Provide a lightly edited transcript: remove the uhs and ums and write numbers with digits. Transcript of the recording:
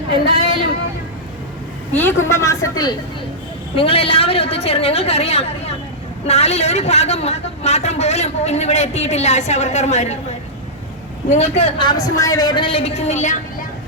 എന്തായാലും ഈ കുംഭമാസത്തിൽ നിങ്ങളെല്ലാവരും ഒത്തുചേർന്ന്, ഞങ്ങൾക്കറിയാം നാലിലൊരു ഭാഗം മാത്രം പോലും ഇന്നിവിടെ എത്തിയിട്ടില്ല ആശാവർക്കർമാരിൽ. നിങ്ങൾക്ക് ആവശ്യമായ വേതനം ലഭിക്കുന്നില്ല.